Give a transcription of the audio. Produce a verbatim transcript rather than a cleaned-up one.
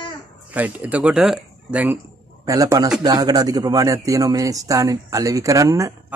Right. එතකොට දැන් පැල පනස් දාහකට අධික ප්‍රමාණයක් තියෙනවා මේ ස්ථානේ අලෙවි කරන්න.